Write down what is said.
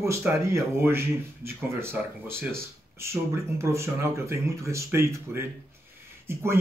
Gostaria hoje de conversar com vocês sobre um profissional que eu tenho muito respeito por ele e